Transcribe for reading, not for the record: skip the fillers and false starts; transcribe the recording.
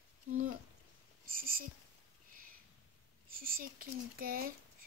Şu şekilde.